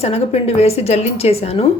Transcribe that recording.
శనగపిండి వేసి జల్లించేశాను.